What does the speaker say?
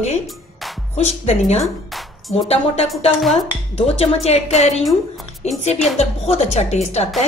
खुश्क धनिया मोटा मोटा कुटा हुआ 2 चम्मच ऐड कर रही हूँ, इनसे भी अंदर बहुत अच्छा टेस्ट आता है।